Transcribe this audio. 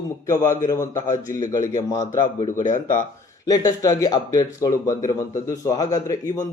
ಮುಖ್ಯವಾಗಿರುವಂತಹ ಜಿಲ್ಲೆಗಳಿಗೆ ಮಾತ್ರ ಬಿಡುಗಡೆ ಅಂತ ಲೇಟೆಸ್ಟ್ ಆಗಿ ಅಪ್ಡೇಟ್ಸ್ಗಳು ಬಂದಿರುವಂತದ್ದು. ಸೊ ಹಾಗಾದ್ರೆ ಈ ಒಂದು